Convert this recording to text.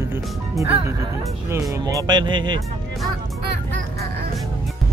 Mau ngapain? Hei, hei.